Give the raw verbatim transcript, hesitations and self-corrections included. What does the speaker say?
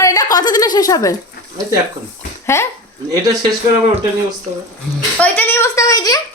এটা কতদিনে শেষ হবে? এই তো এখন। হ্যাঁ, এটা শেষ করে আবার ওটা নিয়ে বসতে হবে। ওইটা নিয়ে বসতে হবে যে।